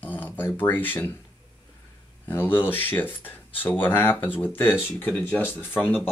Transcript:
vibration and a little shift. So what happens with this, you could adjust it from the